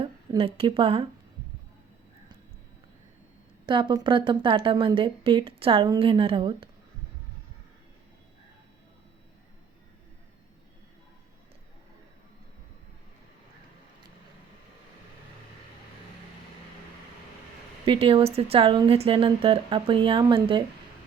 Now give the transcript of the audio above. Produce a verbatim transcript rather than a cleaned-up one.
नक्की पहा. तर आपण प्रथम ताटामध्ये पीठ चाळून घेणार आहोत. पीठ व्यवस्थित चाळून घेतल्यानंतर आपण यामध्ये.